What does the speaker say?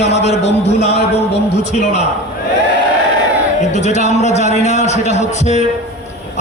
আমাদের বন্ধু না এবং বন্ধু ছিল না। কিন্তু যেটা আমরা জানি না সেটা হচ্ছে,